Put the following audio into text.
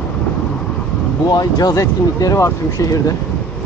Bu ay caz etkinlikleri var tüm şehirde.